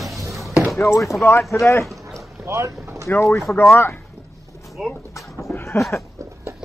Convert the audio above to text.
You know what we forgot today? Pardon? You know what we forgot? Luke?